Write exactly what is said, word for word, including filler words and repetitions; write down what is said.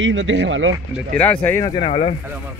No tiene valor. De tirarse ahí no tiene valor.